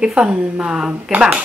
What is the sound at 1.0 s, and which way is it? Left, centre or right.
Speech, right.